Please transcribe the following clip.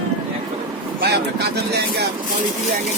ভাই, আপনার কাঁচা লেহেঙ্গা, কোয়ালিটি লেহেঙ্গা।